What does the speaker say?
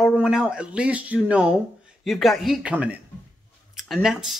Went out, at least you know you've got heat coming in. And that's